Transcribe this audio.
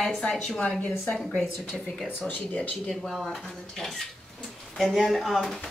Decided she wanted to get a second grade certificate, so she did. She did well on the test. And then